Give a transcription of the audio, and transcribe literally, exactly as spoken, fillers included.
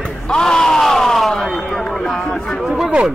¡Ay! ¡Qué golazo! ¿Sí fue gol?